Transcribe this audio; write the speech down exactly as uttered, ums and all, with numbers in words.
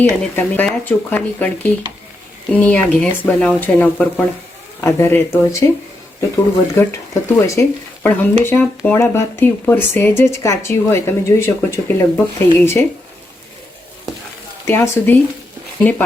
અને તમે કયા ચોખાની કણકીની આ ઘેંસ બનાવો છો એના ઉપર પણ આધાર રહેતો હોય છે, તો થોડું વધઘટ થતું હોય છે. પણ હંમેશા પોણા ભાગથી ઉપર સહેજ જ કાચી હોય, તમે જોઈ શકો છો કે લગભગ થઈ ગઈ છે, ત્યાં સુધી એને.